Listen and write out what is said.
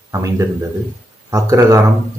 அமைந்திருந்தது. அக்ரகாரம்.